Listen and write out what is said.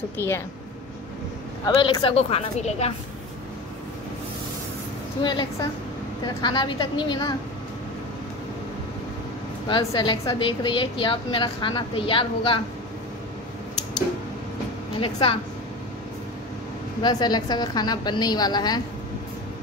चुकी है। अब एलेक्सा को खाना मिलेगा। क्यों एलेक्सा, तेरा खाना अभी तक नहीं मिला? बस एलेक्सा देख रही है कि अब मेरा खाना तैयार होगा। एलेक्सा, बस एलेक्सा का खाना बनने ही वाला है।